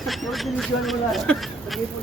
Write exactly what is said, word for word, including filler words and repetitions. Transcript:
Puro binidyohan mo na. Pag-ipon.